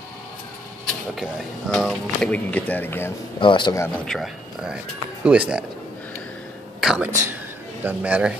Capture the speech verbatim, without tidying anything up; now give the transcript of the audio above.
Okay, um, I think we can get that again. Oh, I still got another try. All right. Who is that? Comet. Doesn't matter.